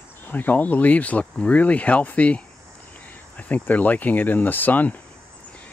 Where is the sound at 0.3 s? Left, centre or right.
Left.